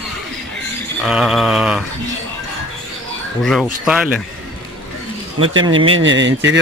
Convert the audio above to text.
Уже устали. Но тем не менее интересно.